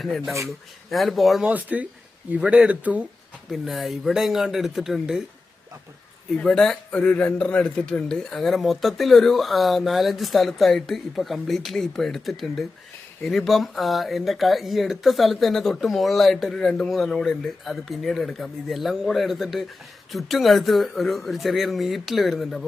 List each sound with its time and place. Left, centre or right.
0.0 s speech: centre
1.5 s speech: centre
3.5 s speech: centre
6.3 s speech: centre